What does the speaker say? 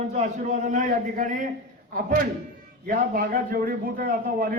आशीर्वादानं या ठिकाणी आपण या भागात जेवढे बूथ आहेत आता वाडी.